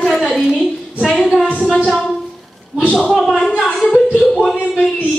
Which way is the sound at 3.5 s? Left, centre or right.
Centre.